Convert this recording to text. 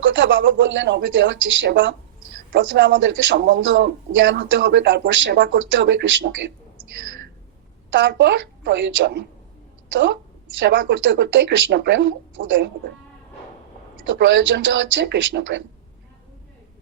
কথা বাবা বললেন, অবিধেয় হচ্ছে সেবা। প্রথমে আমাদেরকে সম্বন্ধ জ্ঞান হতে হবে, তারপর সেবা করতে হবে কৃষ্ণকে, তারপর প্রয়োজন। তো সেবা করতে করতে কৃষ্ণ প্রেম উদয় হবে। তো প্রয়োজনটা হচ্ছে কৃষ্ণ প্রেম।